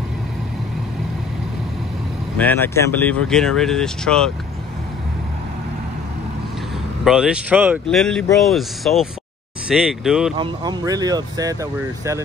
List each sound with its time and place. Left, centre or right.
2.3 s speech: centre
7.1 s speech: centre
10.3 s speech: centre